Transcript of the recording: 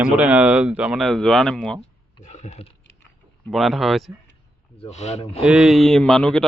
নেমু টেঙা, তাৰমানে জৰা নেমু আৰু বনাই থকা হৈছে। এই মানুহকেইটা।